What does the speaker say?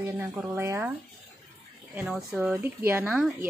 Coerulea, and also Digbyana.